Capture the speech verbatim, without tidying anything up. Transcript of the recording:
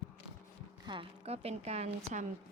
ค่ะ ก็เป็นการชำ